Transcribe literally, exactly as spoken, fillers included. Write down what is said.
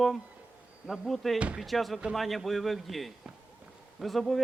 Набутий під час виконання бойових дій. Ви зобов'язані.